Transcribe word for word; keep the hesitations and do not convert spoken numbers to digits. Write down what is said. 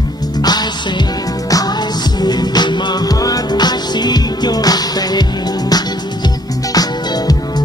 I sing, I sing, in my heart I see your face.